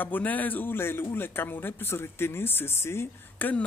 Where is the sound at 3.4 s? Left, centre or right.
Left.